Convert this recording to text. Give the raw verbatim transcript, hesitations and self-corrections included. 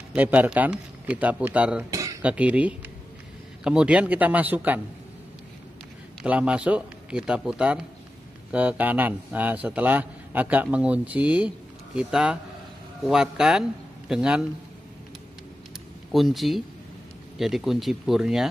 Lebarkan, kita putar ke kiri. Kemudian kita masukkan. Setelah masuk, kita putar ke kanan. Nah, setelah agak mengunci, kita kuatkan dengan kunci. Jadi kunci burnya.